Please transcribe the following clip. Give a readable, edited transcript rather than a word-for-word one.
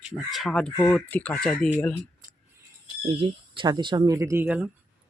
ছাদ ভর্তি কাঁচা দিয়ে গেলাম, এই যে ছাদে সব মেলে দিয়ে গেলাম।